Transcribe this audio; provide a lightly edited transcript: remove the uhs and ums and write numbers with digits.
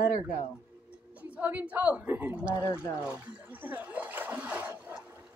Let her go. She's hugging tolerant. Let her go.